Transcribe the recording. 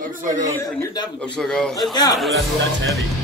I'm so going. You're definitely. I'm so going. Let's go. That's heavy.